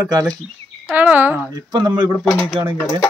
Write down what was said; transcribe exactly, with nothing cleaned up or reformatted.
കലക്കി. ആണോ? ആ, ഇപ്പൊ നമ്മൾ ഇവിടെ പോയി നിൽക്കുകയാണെങ്കിൽ അറിയാം.